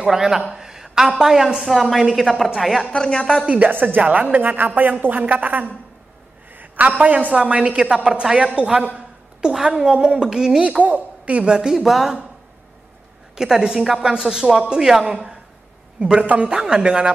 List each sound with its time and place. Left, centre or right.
0.0 s speech: centre
0.6 s a sound: centre
1.2 s a woman's voice: centre
2.9 s a woman's voice: centre
3.4 s a woman's voice: right
3.7 s speech: right
4.0 s a woman's voice: right
4.3 s a woman's voice: right; by 10.6 s centre
10.8 s a child's voice: right
11.7 s a woman's voice: centre
13.4 s speech: centre
16.0 s a woman's voice: centre